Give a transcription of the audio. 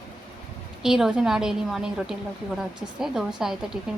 ఈరోజు నా daily morning రొటీన్లోకి కూడా వచ్చేస్తే దోశ అయితే టిఫిన్.